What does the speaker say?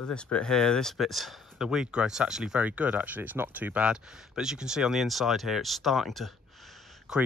This bit here, this bit's, the weed growth's actually very good, actually. It's not too bad. But as you can see on the inside here, it's starting to creep.